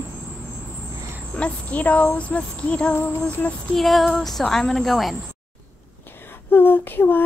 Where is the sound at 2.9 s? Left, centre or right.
Left.